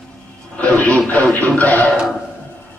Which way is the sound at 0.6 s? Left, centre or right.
Left.